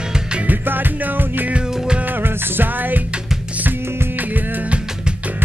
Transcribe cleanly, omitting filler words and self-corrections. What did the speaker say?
If I'd known you were a sightseer.